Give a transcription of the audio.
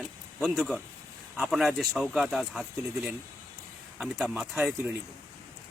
বন্ধুগণ, আপনারা যে সওগাত আজ হাত তুলে দিলেন, আমি তা মাথায় তুলে নিলুম।